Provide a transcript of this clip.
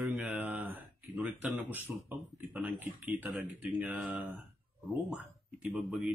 Nga kinurektan ng Apostol Pablo ti panangkitkita dagiti nga Roma iti bagbagi.